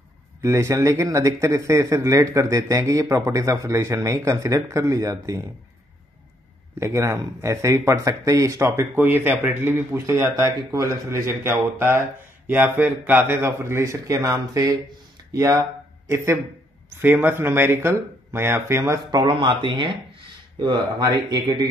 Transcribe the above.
Relation, लेकिन अधिकतर इससे इसे रिलेट कर देते हैं कि ये properties of relation में ही कंसिडर कर ली जाती हैं। लेकिन हम ऐसे भी पढ़ सकते हैं, इस टॉपिक को ये सेपरेटली भी पूछा जाता है कि इक्विवेलेंस रिलेशन क्या होता है, या फिर classes of relation के नाम से, या इससे फेमस न्यूमेरिकल या फेमस प्रॉब्लम आती हैं हमारी एकेटी।